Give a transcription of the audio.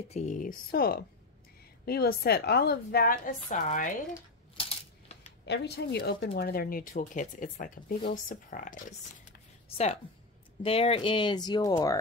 So we will set all of that aside. Every time you open one of their new toolkits, it's like a big old surprise. So there is your